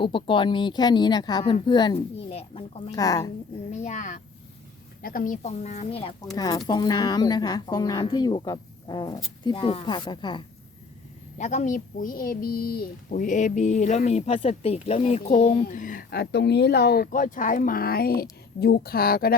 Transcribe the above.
อุปกรณ์มีแค่นี้นะคะเพื่อน นี่แหละมันก็ไม่ ค่ะ มันไม่ยาก แล้วก็มีฟองน้ำนี่แหละฟองน้ำ ๆค่ะ ฟองน้ำนะคะ ฟองน้ำที่อยู่กับที่ปลูกผักอะค่ะ แล้วก็มีปุ๋ย AB ปุ๋ย AB แล้วมีพลาสติกแล้วมีโครงตรงนี้เราก็ใช้ไม้ยูคาก็ได้